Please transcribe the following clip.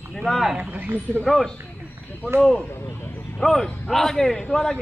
9. Terus. 10. Terus. Dua lagi, dua lagi.